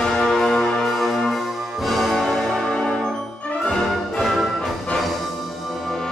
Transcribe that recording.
(no speech)